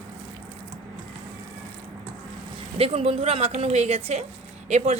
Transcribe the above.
দেখুন বন্ধুরা, মাখানো হয়ে গেছে। এরপর।